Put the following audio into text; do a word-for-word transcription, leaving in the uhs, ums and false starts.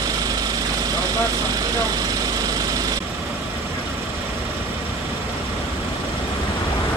Sakin ol.